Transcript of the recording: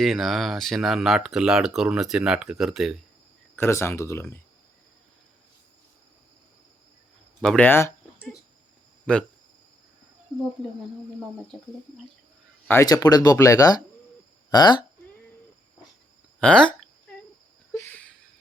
ते ना असे ना नाटकं लाड करूनच ते नाटकं करते, खरं सांगतो तुला मी. बाबड्या बघ. भोपलं म्हणून मी मामाच्या पुढे माझ्या. आईच्या पुढ्यात बोपलाय का? हा हा.